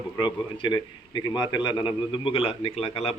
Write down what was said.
ಪ್ರಭು ಅಂಚನೆ ನಿಕ್ಲು ಮಾತೆಲ್ಲ ನನ್ನ ದುಂಬುಗಲ ನಿಕ್ಲ ಕಲಾ.